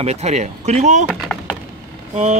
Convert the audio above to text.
메탈이에요. 그리고